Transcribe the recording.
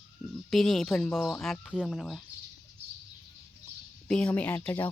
ปีนี้เพิ่นบ่อัดเฟืองพี่น้องเอ้ย ปีนี้เขาไม่อัด เขาจะเอา